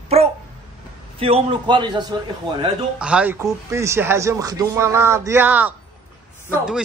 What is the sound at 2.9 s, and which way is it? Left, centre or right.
A man's voice, centre.